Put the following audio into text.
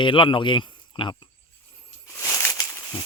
ร่อนออกเองนะครับ